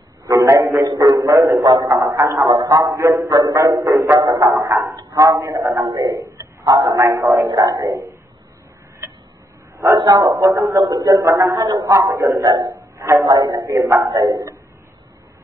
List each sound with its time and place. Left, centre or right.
0.3 s a sound: right
1.8 s a man's voice: right
5.9 s a man's voice: right
6.1 s a sound: right
6.6 s a man's voice: right
9.9 s a man's voice: right
10.8 s a man's voice: right
12.6 s a sound: right
13.3 s a man's voice: right
13.6 s a man's voice: right